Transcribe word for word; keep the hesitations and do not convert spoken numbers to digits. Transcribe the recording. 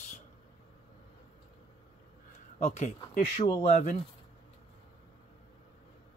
Okay, issue eleven.